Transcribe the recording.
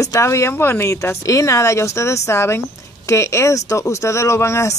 Está bien bonitas. Y nada, ya ustedes saben que esto ustedes lo van a